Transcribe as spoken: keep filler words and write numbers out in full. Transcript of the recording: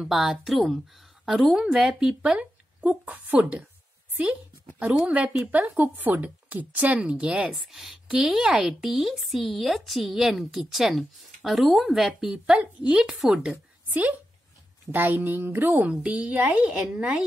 Bathroom. A room where people cook food. See? A room where people cook food. Kitchen, yes. K I T C H E N, kitchen. A room where people eat food. See? Dining room. D I N I.